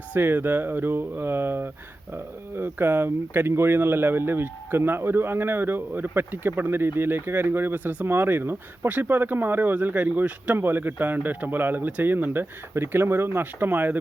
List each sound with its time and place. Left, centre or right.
0.1 s speech: right